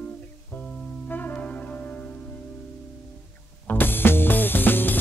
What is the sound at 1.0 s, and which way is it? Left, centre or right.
Music, left.